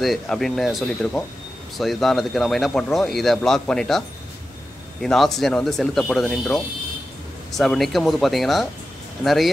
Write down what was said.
அப்படின்னு சொல்லிட்டு இருக்கோம். ஸோ இதுதான் அதுக்கு நம்ம என்ன பண்ணுறோம், இதை பிளாக் பண்ணிட்டா இந்த ஆக்சிஜன் வந்து செலுத்தப்படுறது நின்றோம். ஸோ அப்படி நிற்கும் போது பார்த்தீங்கன்னா நிறைய.